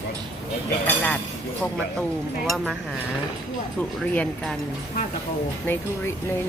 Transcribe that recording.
ในตลาดโคกมะตูม เพราะว่ามาหา ทุเรียนกัน ในทุเรียนใน